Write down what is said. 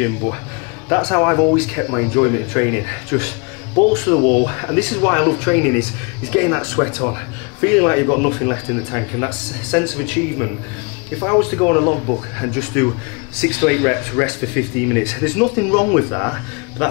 But that's how I've always kept my enjoyment in training, just balls to the wall. And this is why I love training, is getting that sweat on, feeling like you've got nothing left in the tank, and that sense of achievement. If I was to go on a logbook and just do 6 to 8 reps, rest for 15 minutes, there's nothing wrong with that, but that